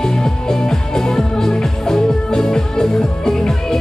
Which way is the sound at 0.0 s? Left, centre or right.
Left.